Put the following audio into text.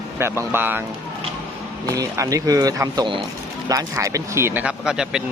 แบบบางๆ นี่อันนี้คือทำส่งร้านขายเป็นขีดนะครับ ก็จะเป็น